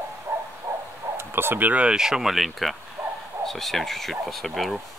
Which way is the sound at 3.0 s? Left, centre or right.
Right.